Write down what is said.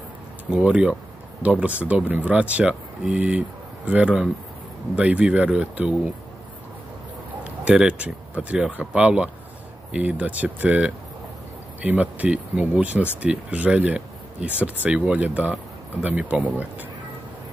Govorio, dobro se dobrim vraća, i verujem da i vi verujete u te reči patrijarha Pavla i da ćete imati mogućnosti, želje i srca i volje da mi pomognete.